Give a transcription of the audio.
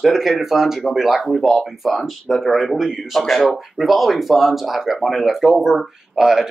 Dedicated funds are going to be like revolving funds that they're able to use. And so revolving funds, I've got money left over at